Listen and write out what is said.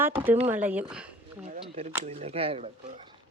காற்றும் மழையும். பெருக்குது இல்லை, கிடக்கு.